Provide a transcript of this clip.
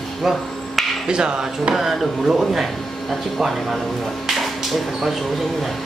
Vâng, bây giờ chúng ta được một lỗ như này, đặt chiếc quạt này vào là vừa. Đây phần quay số sẽ như này.